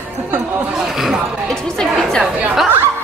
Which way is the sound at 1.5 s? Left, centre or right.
Centre.